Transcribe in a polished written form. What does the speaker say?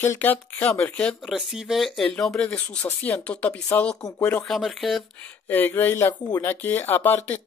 Hellcat Hammerhead recibe el nombre de sus asientos tapizados con cuero Hammerhead Grey Laguna, que aparte